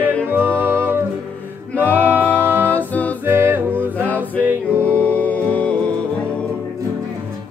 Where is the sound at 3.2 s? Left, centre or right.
Right.